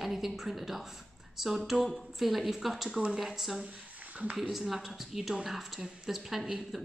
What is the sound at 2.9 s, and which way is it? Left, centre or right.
Speech, right.